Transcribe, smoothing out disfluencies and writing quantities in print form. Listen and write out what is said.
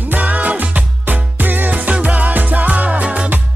Now is the right time.